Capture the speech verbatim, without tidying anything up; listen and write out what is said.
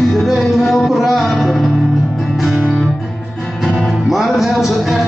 Iedereen wel praten, maar het helpt ze echt.